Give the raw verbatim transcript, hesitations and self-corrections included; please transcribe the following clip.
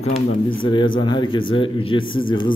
Kanaldan bizlere yazan herkese ücretsiz yıldız.